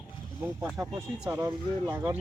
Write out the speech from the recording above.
এবং পাশাপাশি চারার যে লাগানো।